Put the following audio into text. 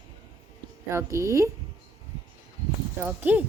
Rocky, Rocky.